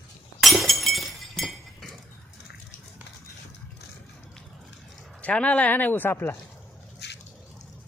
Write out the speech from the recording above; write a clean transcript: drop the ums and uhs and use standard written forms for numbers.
छान आला आहे ना ऊस आपला.